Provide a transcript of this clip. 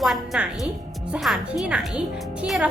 วันไหน สถานที่ไหนที่เรา